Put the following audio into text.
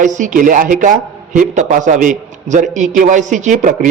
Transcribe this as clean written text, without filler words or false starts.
केले आहे का हे तपासावे. जर eKYCची प्रक्रिया.